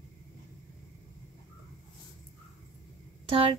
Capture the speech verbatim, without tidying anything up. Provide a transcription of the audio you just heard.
Third.